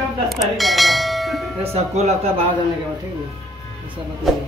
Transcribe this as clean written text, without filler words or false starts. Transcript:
10 तारीख आएगा। अरे सबको लगता है बाहर जाने के बाद, ठीक है, ऐसा बात नहीं है।